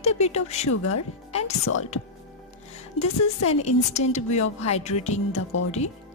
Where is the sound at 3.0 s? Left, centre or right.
Left.